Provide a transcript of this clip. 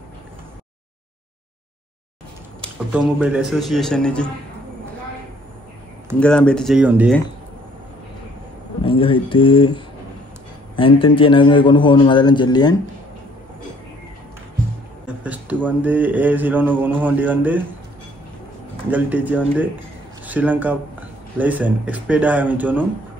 Automobile association இங்கே தான் போய்த்து செய்ய வேண்டிய. இங்கே போய்த்து 9:30 நாங்கள் கொண்டு போகணும் அதெல்லாம் சொல்லியேன். ஃபஸ்ட்டுக்கு வந்து ஏசி லோனு கொண்டு போண்டி வந்து எங்கள்கிட்ட வந்து ஸ்ரீலங்கா லைசன் எக்ஸ்பைர்ட் ஆரம்பிச்சோனும்.